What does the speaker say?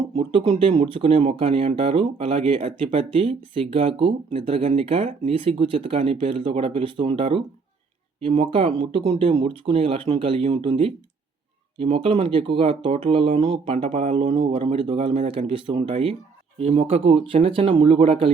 ముట్టుకుంటే ముడుచుకునే మొక్క అని అంటారు. అలాగే అత్తిపత్తి, సిగ్గాకు, నిద్రగన్నిక, నీసిగ్గు చితక అనే పేర్లతో కూడా పిలుస్తూ ఉంటారు. ఈ మొక్క ముట్టుకుంటే ముడుచుకునే లక్షణం కలిగి ఉంటుంది. ఈ మొక్కలు మనకి ఎక్కువగా తోటలలోనూ, పంట పొలాల్లోనూ, వరమిడి దుగాల మీద కనిపిస్తూ ఉంటాయి. ఈ మొక్కకు చిన్న చిన్న ముళ్ళు కూడా కలిగి.